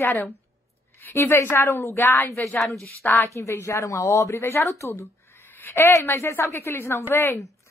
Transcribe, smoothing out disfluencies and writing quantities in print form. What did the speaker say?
Arão. Invejaram o lugar, invejaram o destaque, invejaram a obra, invejaram tudo. Ei, mas eles sabem o que eles não veem?